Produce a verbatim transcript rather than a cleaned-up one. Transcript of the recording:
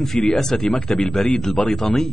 في رئاسة مكتب البريد البريطاني.